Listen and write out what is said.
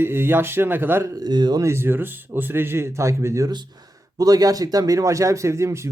Yaşlarına kadar onu izliyoruz. O süreci takip ediyoruz. Bu da gerçekten benim acayip sevdiğim bir çizgi.